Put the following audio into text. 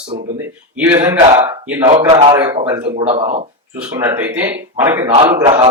ఉంటుంది. ఈ విధంగా ఈ నవగ్రహాల యొక్క ఫలితం కూడా మనం చూసుకున్నట్టయితే మనకి 4 గ్రహాలు.